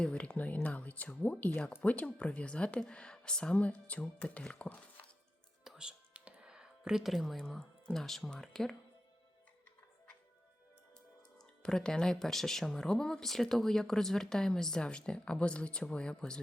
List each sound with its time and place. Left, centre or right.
0.0 s speech: centre
5.6 s music: centre
11.3 s speech: centre